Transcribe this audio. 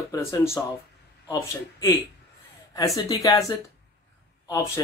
Presence of option A, acetic acid, option